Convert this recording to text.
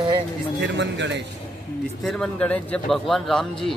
है स्थिरमन गणेश। स्थिरमन गणेश जब भगवान राम जी।